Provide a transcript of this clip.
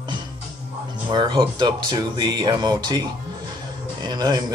We're hooked up to the MOT, and I'm